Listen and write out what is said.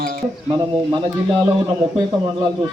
మనము మన జిల్లాలో ఉన్న 31 మండలాలు.